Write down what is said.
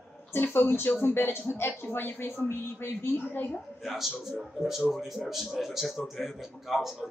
Telefoontje of een belletje of een appje van je familie, van je vrienden gekregen? Ja, zoveel. Ik heb zoveel lieve appjes gekregen. Ik zeg het ook de hele tijd tegen mijn kamergenoten.